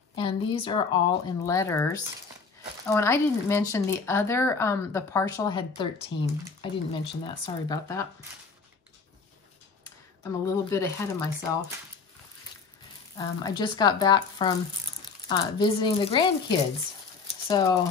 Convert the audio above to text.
And these are all in letters. Oh, and I didn't mention the other, the partial had 13. I didn't mention that. Sorry about that. I'm a little bit ahead of myself. I just got back from visiting the grandkids. So